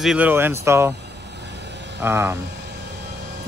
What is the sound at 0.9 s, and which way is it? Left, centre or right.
Vehicle, right.